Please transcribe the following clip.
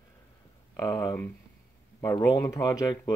My role in the project